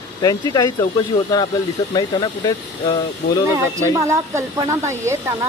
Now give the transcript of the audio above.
त्यांची काही चौकशी होताना आपल्याला दिसत नाही, त्यांना कुठेच बोलवलं जात नाही. मला कल्पना नाहीये त्यांना.